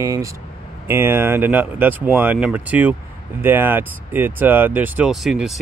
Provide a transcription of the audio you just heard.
And that's one. Number two, that it there still seems to